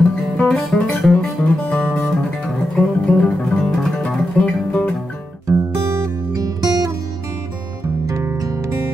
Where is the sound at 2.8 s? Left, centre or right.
Centre.